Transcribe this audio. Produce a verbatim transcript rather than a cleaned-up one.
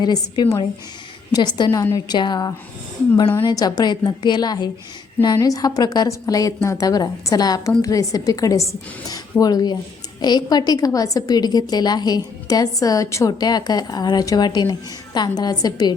रेसिपीमुळे जास्त नॉनव्हेजच्या बनवण्याचा प्रयत्न केला आहे. नॉनव्हेज हा प्रकारच मला येत नव्हता बरं. चला, आपण रेसिपीकडेच वळूया. एक वाटी गव्हाचं पीठ घेतलेलं आहे. त्याच छोट्या आकाराच्या वाटीने तांदळाचं पीठ.